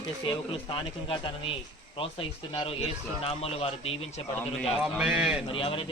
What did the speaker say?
సేవకులు స్థానికంగా తనని ప్రోత్సహిస్తున్నారో యేసు నామములో వారు దీవించబడుదురుగాక. మరి ఎవరైతే